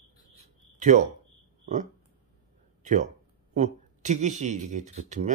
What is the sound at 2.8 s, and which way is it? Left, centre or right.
Speech, centre.